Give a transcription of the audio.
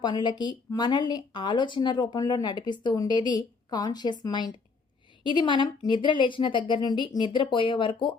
పనులకి మనల్ని ఆలోచన రూపంలో నడిపిస్తూ ఉండేది కాన్షియస్ మైండ్. ఇది మనం నిద్ర లేచిన దగ్గర నుండి నిద్రపోయే వరకు.